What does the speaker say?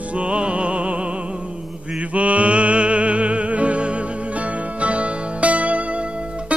A viver.